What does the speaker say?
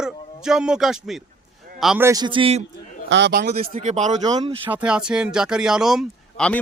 জম্মু কাশ্মীর। আমরা এসেছি বাংলাদেশ থেকে 12 জন, সাথে আছেন জাকারিয়া আলম, আমি।